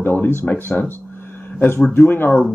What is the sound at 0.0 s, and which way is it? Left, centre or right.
Speech, left.